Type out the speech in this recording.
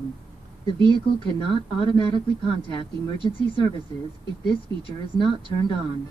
The vehicle cannot automatically contact emergency services if this feature is not turned on.